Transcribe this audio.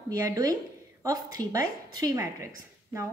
We are doing of 3 by 3 matrix. Now